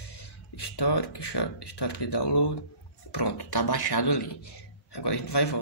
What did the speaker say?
Histórico, histórico de download. Pronto, tá baixado ali. Agora a gente vai voltar.